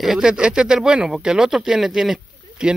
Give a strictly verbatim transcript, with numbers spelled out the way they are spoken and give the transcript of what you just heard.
Este, este es del bueno, porque el otro tiene, tiene, tiene.